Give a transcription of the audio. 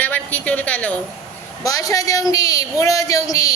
আবার কি চুলকালো? বসো জঙ্গি, বুড়ো জঙ্গি।